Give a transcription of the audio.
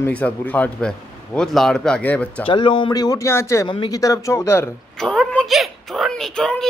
Mummy के साथ पूरी खाट पे बहुत लाड़ पे आ गया है बच्चा। चल लोमड़ी उठ यहाँ से, मम्मी की तरफ छोड़ उधर। छोड़ मुझे, छोड़ नहीं छोड़ूंगी।